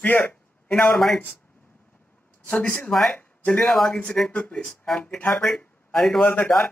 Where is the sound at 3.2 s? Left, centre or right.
Left.